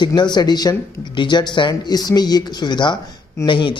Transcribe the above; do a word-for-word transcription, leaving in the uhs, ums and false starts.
Signals edition, desert sand, इसमें ये सुविधा नहीं थी।